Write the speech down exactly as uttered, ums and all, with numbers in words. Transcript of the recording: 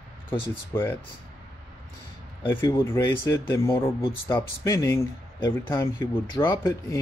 because it's wet. If he would raise it, the motor would stop spinning. Every time he would drop it